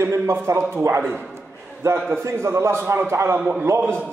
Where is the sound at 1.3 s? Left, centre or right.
Right.